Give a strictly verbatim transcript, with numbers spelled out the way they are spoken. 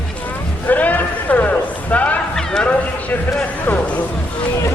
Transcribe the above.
Chrystus, tak? Narodził się Chrystus.